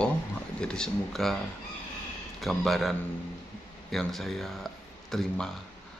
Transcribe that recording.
Jadi semoga gambaran yang saya terima.